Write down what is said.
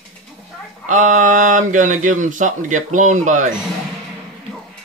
I'm gonna give him something to get blown by.